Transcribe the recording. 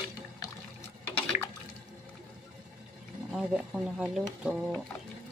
Maaga akong nakaluto.